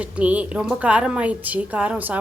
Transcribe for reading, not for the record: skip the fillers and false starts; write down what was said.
சட்னி ரொம்ப காரமாயிடுச்சு, காரம்.